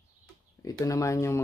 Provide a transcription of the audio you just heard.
Ito naman yung